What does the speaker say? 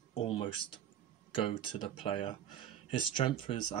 almost go to the player. His strength is